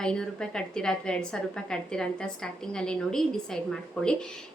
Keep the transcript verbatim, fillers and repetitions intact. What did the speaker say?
ಐನೂರು ರೂಪಾಯಿ ಕಟ್ತೀರಾ ಅಥವಾ ಎರಡು ಸಾವಿರ ರೂಪಾಯಿ ಕಟ್ತೀರಾ ಅಂತ ಸ್ಟಾರ್ಟಿಂಗಲ್ಲೇ ನೋಡಿ ಡಿಸೈಡ್ ಮಾಡ್ಕೊಳ್ಳಿ.